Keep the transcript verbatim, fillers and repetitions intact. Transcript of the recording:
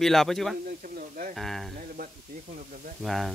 Bị lợp ấy chứ bác? Đang sắp lợp đấy. À. Nay là bận tí không lợp được đấy. Vâng.